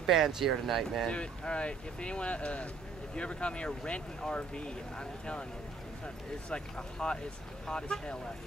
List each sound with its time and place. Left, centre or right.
0.0 s speech: centre
1.0 s speech: left
6.5 s speech: left